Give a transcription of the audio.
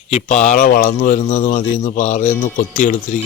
ഈ പാറ വളർന്നു വരുന്നതും അതിൽ നിന്ന് പാറയിൽ നിന്ന് കൊത്തിയെടുത്തിരിക്കുന്ന.